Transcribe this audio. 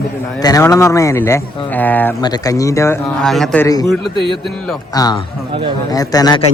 തെനവെള്ളം എന്ന് പറഞ്ഞു കഴിഞ്ഞാലേ മറ്റേ കഞ്ഞീന്റെ അങ്ങനത്തെ ഒരു വീട്ടില് തെയ്യത്തിനല്ലോ. ആ, തെന.